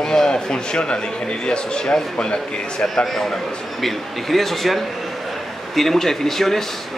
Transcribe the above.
¿Cómo funciona la ingeniería social con la que se ataca a una persona? Bien, la ingeniería social tiene muchas definiciones.